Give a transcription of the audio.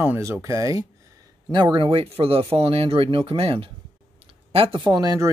Is okay. Now we're going to wait for the Fallen Android NoCommand. At the Fallen Android